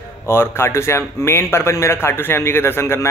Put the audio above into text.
और Khatu Shyam main purpose मेरा खाटू श्याम जी के दर्शन करना।